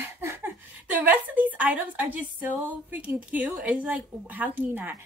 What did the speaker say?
The rest of these items are just so freaking cute. It's like, how can you not?